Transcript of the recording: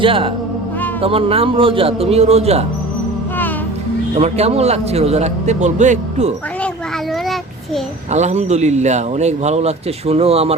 রোজা, তোমার নাম রোজা, তুমিও রোজা। হ্যাঁ। তোমার কেমন লাগছে রোজা রাখতে, বলবে একটু? অনেক ভালো লাগছে। আলহামদুলিল্লাহ, অনেক ভালো লাগছে। শুনেও আমার।